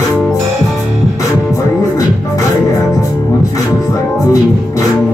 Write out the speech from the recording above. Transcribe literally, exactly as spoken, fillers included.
Why are you hitting the hi-hats? Why don't you just like boom, boom?